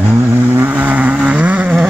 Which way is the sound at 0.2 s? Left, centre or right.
Right.